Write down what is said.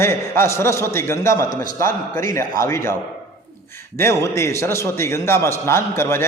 આ સરસ્વતી ગંગામાં તમે સ્નાન કરીને આવી જાઓ. દેવહૂતિ સરસ્વતી ગંગામાં સ્નાન કરવા જાય.